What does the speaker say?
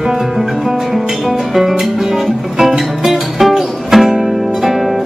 (no speech)